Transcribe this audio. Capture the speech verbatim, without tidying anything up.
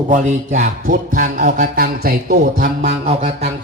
บริจาคพุทธังเอากระตังใส่ตู้ธรรมังเอากระตัง